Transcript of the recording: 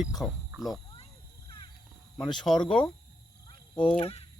লোক, মানে স্বর্গ ও।